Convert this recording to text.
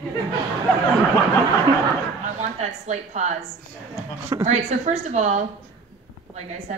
I want that slight pause. All right, so first of all, like I said,